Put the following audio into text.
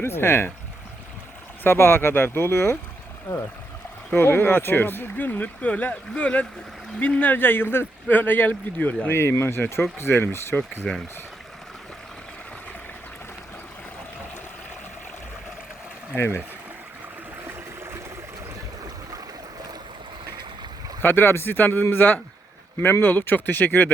Evet. He. Sabaha kadar doluyor. Evet. Doluyor, açıyoruz. Ondan sonra bu günlük böyle böyle binlerce yıldır böyle gelip gidiyor yani. İyi maşallah, çok güzelmiş, çok güzelmiş. Evet. Kadir abi, sizi tanıdığımıza memnun olduk. Çok teşekkür ederim.